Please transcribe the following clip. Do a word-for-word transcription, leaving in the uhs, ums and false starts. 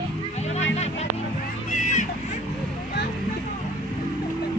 Ayo, nak, nak.